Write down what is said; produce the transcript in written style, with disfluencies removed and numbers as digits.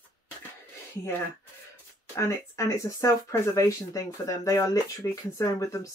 Yeah. And it's a self-preservation thing for them. They are literally concerned with